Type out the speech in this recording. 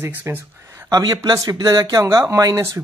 Expense. अब ये plus 50 क्या होगा? माइनस।